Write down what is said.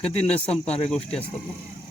कधी न संपणाऱ्या गोष्टी असतात ना.